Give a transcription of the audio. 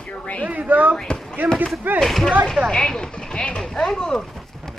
There you go. Get him against the fence. You like that. Angle, angle. Angle him.